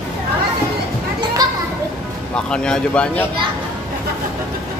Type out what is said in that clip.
Makannya aja banyak.